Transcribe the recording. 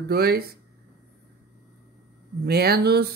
2 menos.